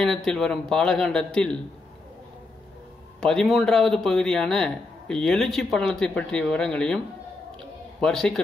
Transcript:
வரும் பாலகாண்டத்தில் 13வது பகுதியான எழுச்சி படலத்தை பற்றிய விவரங்களையும் வரிசை.